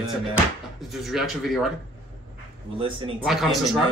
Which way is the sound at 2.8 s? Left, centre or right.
Centre.